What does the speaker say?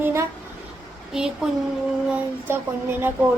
ഈ കുഞ്ഞിനെ.